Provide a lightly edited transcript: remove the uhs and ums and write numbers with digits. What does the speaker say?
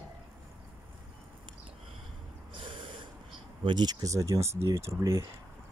Водичка за 99 рублей.